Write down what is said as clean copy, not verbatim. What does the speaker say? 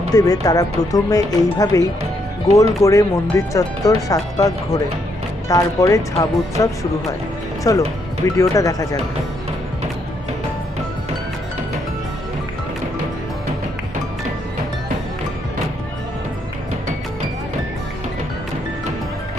দেবে তারা প্রথমে এইভাবেই গোল করে মন্দির চত্বর সাত পাক ঘোরে, তারপরে ঝাঁপ উৎসব শুরু হয়। চলো ভিডিওটা দেখা যাক।